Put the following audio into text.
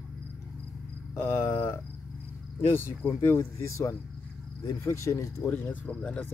Yes, you compare with this one, the infection, it originates from the underside.